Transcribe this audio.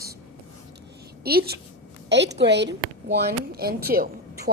Each 8th grade, 1 and 2.